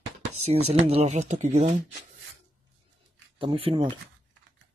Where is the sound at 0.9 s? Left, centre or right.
Right.